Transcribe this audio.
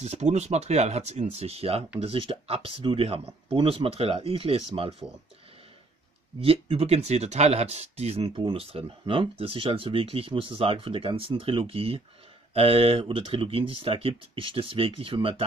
Das Bonusmaterial hat es in sich, ja, und das ist der absolute Hammer. Bonusmaterial, ich lese es mal vor. Übrigens, jeder Teil hat diesen Bonus drin, ne? Das ist also wirklich, ich muss sagen, von der ganzen Trilogie oder Trilogien, die es da gibt, ist das wirklich, wenn man